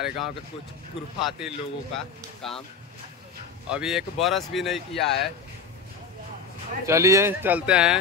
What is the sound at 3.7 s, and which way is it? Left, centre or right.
A man's voice, centre.